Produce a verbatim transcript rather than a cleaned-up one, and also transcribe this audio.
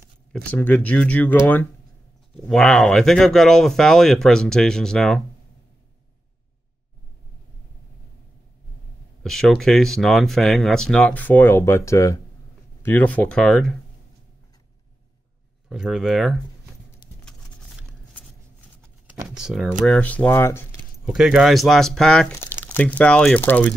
Get some good juju going. Wow, I think I've got all the Thalia presentations now. The Showcase, Non-Fang. That's not foil, but uh, beautiful card. Put her there. It's in our rare slot. Okay, guys, last pack. I think Thalia probably